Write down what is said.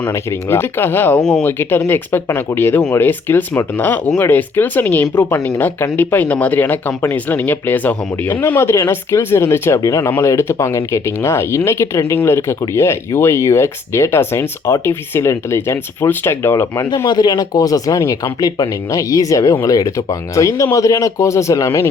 நினைக்கிறீங்களா? இதுக்காக அவங்க உங்ககிட்ட இருந்து எக்ஸ்பெக்ட் பண்ணக்கூடியது உங்களுடைய ஸ்கில்ஸ் மட்டும்தான். உங்களுடைய ஸ்கில்ஸை நீங்கள் இம்ப்ரூவ் பண்ணீங்கன்னா கண்டிப்பாக இந்த மாதிரியான கம்பெனிஸில் நீங்கள் பிளேஸ் ஆக முடியும். என்ன மாதிரியான ஸ்கில்ஸ் இருந்துச்சு அப்படின்னா நம்மளை எடுத்துப்பாங்கன்னு கேட்டிங்கன்னா, இன்னைக்கு ட்ரெண்டிங்கில் இருக்கக்கூடிய UI UX, data science, artificial intelligence, full stack development, இந்த மாதிரியான கோர்சஸ்லாம் நீங்கள் கம்ப்ளீட் பண்ணீங்கன்னா ஈஸியாகவே உங்களை எடுத்துப்பாங்க. ஸோ இந்த மாதிரியான கோர்சஸ் எல்லாமே.